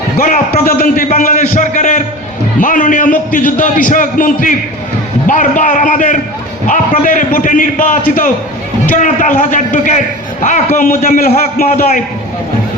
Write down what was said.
গণপ্রজাতন্ত্রী বাংলাদেশ সরকারের মাননীয় মুক্তিযুদ্ধ বিষয়ক মন্ত্রী, বারবার আমাদের আপনাদের ভোটে নির্বাচিত জনতা আলহাজ অ্যাডভোকেট আকম মোজাম্মেল হক মহোদয়।